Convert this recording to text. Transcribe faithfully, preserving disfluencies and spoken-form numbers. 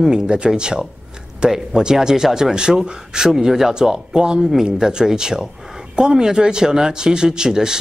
明的追求》。对，我今天要介绍这本书，书名就叫做《光明的追求》。光明的追求呢，其实指的是。